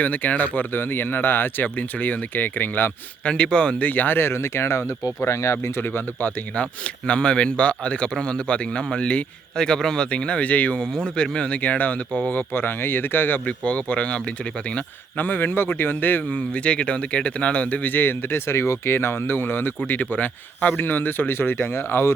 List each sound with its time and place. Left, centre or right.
0.0 s speech: left
0.7 s speech: left
3.2 s a man's voice: left
3.8 s speech: left
5.2 s speech: left
7.1 s a man's voice: left
10.8 s a man's voice: centre; by 13.4 s left
13.7 s a man's voice: left
15.2 s speech: left
16.3 s a man's voice: left
17.8 s speech: left